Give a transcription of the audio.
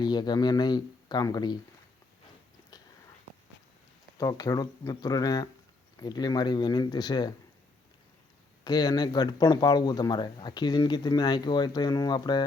કે અમે નહીં કામ કરીએ. તો ખેડૂત મિત્રોને એટલી મારી વિનંતી છે કે એને ગઢપણ પાળવું તમારે. આખી જિંદગી તમે હાંક્યું હોય તો એનું આપણે.